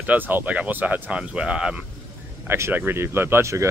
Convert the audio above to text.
It does help. Like I've also had times where I'm actually like really low blood sugar.